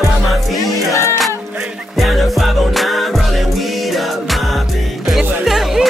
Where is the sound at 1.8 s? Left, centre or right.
Centre.